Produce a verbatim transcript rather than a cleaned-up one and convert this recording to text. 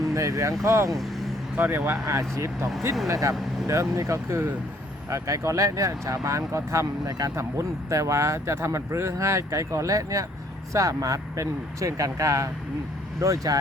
ในเรื่องของก็เรียกว่าอาชีพท้องถิ่นนะครับ เดิมนี่ก็คือเอ่อไก่กอและเนี่ยชาวบ้านก็ทำในการทำบุญ แต่ว่าจะทำมันปรือให้ไก่กอและเนี่ยสามารถเป็นเชิงการค้า โดยใช้